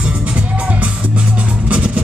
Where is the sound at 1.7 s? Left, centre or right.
Right.